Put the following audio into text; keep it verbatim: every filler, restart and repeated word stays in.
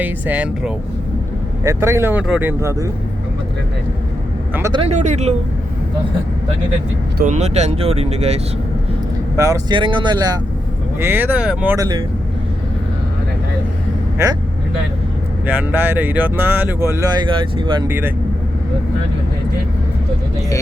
Santro എത്ര kilometre ഓടിയുണ്ടോ അത്? അമ്പത്തിരണ്ടായിരം. അമ്പത്തിരണ്ട് ഓടിയിട്ടുള്ളൂ. തൊണ്ണൂറ്റഞ്ച്. തൊണ്ണൂറ്റഞ്ച് ഓടിയുണ്ട് guys. Power steering ഒന്നല്ല. ഏത് മോഡല്? രണ്ടായിരം. ഏ? രണ്ടായിരം. രണ്ടായിരം. ഇരുപത്തിനാല് കൊല്ലമായി ഗൈസ് ഈ വണ്ടിയുടെ. ഇരുപത്തിനാല് കൊല്ലമായിട്ട്. തൊണ്ണൂറ്റയ്യായിരം.